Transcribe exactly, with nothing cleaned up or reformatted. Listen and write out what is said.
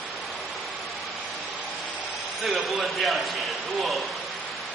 这个部分这样写，如果。